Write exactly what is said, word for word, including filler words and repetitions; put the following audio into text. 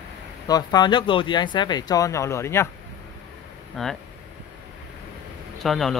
Rồi phao nhấc rồi thì anh sẽ phải cho nhỏ lửa đi nhá. Đấy. Cho nhỏ lửa.